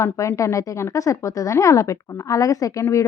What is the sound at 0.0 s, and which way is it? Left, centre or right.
Speech, left.